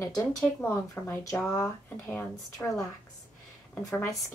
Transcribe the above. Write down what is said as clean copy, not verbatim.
It didn't take long for my jaw and hands to relax and for my skin.